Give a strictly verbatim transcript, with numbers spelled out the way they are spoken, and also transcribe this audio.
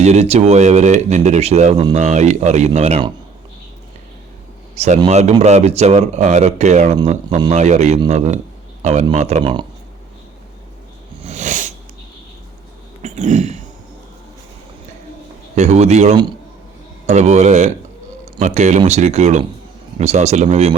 വ്യതിചലിച്ചു പോയവരെ നിന്റെ രക്ഷിതാവ് നന്നായി അറിയുന്നവനാണ്. സന്മാർഗം പ്രാപിച്ചവർ ആരൊക്കെയാണെന്ന് നന്നായി അറിയുന്നത് അവൻ മാത്രമാണ്. യഹൂദികളും അതുപോലെ മക്കയിലെ മുശ്രിക്കുകളും നബി.